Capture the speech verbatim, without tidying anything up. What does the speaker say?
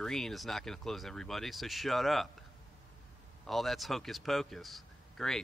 Green is not gonna close everybody, so shut up. All that's hocus pocus. Great.